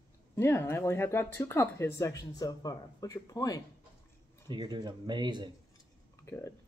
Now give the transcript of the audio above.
Yeah, I only have got two complicated sections so far. What's your point? You're doing amazing. Good.